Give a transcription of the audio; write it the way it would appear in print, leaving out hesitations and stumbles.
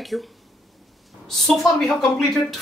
Thank you. So far we have completed